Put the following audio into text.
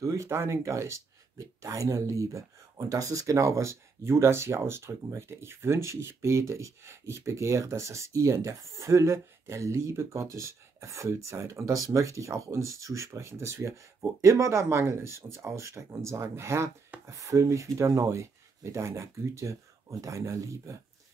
durch deinen Geist mit deiner Liebe. Und das ist genau, was Judas hier ausdrücken möchte. Ich wünsche, ich bete, ich begehre, dass das ihr in der Fülle der Liebe Gottes erfüllt seid. Und das möchte ich auch uns zusprechen, dass wir, wo immer der Mangel ist, uns ausstrecken und sagen: Herr, erfüll mich wieder neu mit deiner Güte und deiner Liebe.